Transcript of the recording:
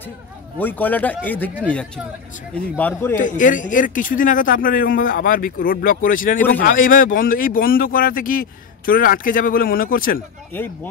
ওই কয়লাটা এই দিক নিয়ে যাচ্ছিল, এই বার করে। এর কিছুদিন আগে তো আপনারা এরকমভাবে আবার রোড ব্লক করেছিলেন এবং এইভাবে বন্ধ, এই বন্ধ করাতে কি চোরেরা আটকে যাবে বলে মনে করছেন? এই।